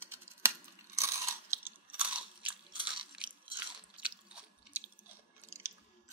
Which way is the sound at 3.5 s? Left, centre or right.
Centre.